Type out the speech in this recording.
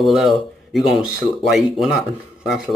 L, you gonna like, well, not